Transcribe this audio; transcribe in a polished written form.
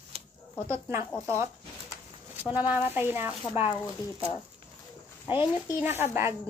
Utot ng utot. So, namamatay na ako sa baho dito. Ayan yung pinaka-bag.